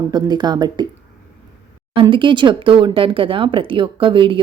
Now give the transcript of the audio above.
ఉంటుంది కాబట్టి. అందుకే చెప్తూ ఉంటాను కదా ప్రతి ఒక్క వీడియో.